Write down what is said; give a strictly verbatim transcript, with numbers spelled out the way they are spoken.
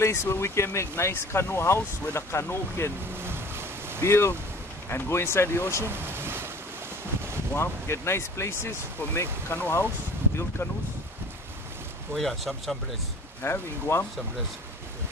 Place where we can make nice canoe house where the canoe can build and go inside the ocean. Guam, get nice places for make canoe house, to build canoes. Oh yeah, some some place. Have in Guam? Some place.